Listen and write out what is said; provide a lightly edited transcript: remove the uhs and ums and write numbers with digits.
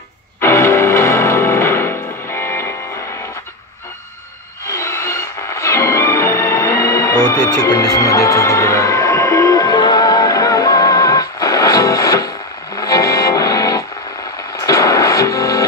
बहुत ही अच्छी कंडीशन में देख सकते हो।